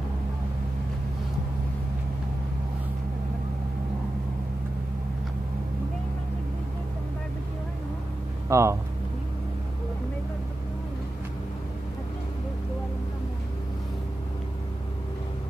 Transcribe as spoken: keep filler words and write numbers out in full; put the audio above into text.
Magayon man digdi ang barbecue, ano? Oo. May barbecue, ano? At least, duwa lang kamo.